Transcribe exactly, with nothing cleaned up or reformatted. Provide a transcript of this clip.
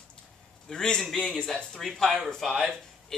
The reason being is that three pi over five